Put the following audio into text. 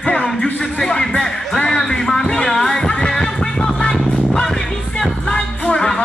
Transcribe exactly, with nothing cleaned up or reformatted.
Him, you should take it back gladly, mommy, I there. Wiggle like butter, he said like Uh-huh.